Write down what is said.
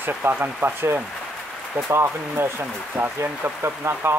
Se kak en patehng doadoahk en mehsengei, sasi en kepkepinga Kauno.